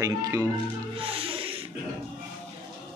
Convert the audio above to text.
Thank you.